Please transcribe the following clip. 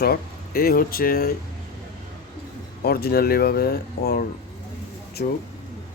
এই হচ্ছে অরিজিনালিভাবে ওর চোখ।